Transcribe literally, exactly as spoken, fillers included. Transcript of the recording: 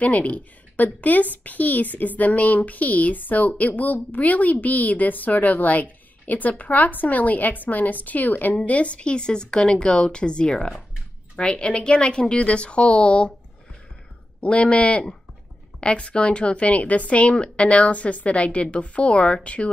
infinity. But this piece is the main piece, so it will really be this sort of like, it's approximately x minus two, and this piece is going to go to zero, right? And again, I can do this whole limit x going to infinity, the same analysis that I did before, two.